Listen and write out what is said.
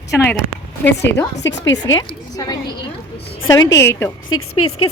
ಚೆನ್ನಾಗಿದೆ. ಎಷ್ಟು ಇದು ಸಿಕ್ಸ್ ಪೀಸ್ಗೆ? 78 6 ಪೀಸ್ಗೆ.